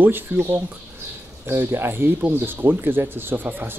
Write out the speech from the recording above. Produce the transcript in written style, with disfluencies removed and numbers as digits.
Durchführung der Erhebung des Grundgesetzes zur Verfassung.